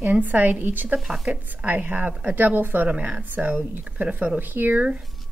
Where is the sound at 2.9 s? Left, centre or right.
Right.